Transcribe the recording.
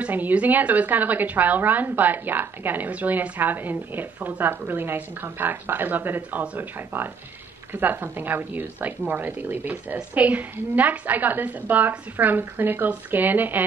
Time using it, so it was kind of like a trial run, but yeah, again, it was really nice to have, and it folds up really nice and compact. But I love that it's also a tripod because that's something I would use like more on a daily basis. Okay, next I got this box from Clinikal Skin, and